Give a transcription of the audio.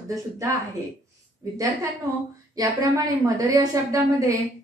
सुद्धा आहे. विद्यार्थ्यांनो, याप्रमाणे मदर या शब्दामध्ये.